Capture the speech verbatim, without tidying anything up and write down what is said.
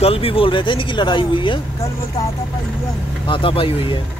कल भी बोल रहे थे इनकी लड़ाई हुई है। कल बोलता हाथापाई हुआ है। हाथापाई हुई है।